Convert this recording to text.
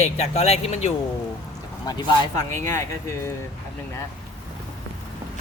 จากตอนแรกที่มันอยู่เดี๋ยวผมอธิบายให้ฟังง่ายๆ ก็คือแป๊บนึงนะ